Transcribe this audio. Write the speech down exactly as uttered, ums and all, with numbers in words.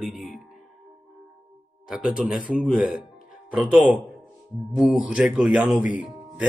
Lidi. Takhle to nefunguje. Proto Bůh řekl Janovi,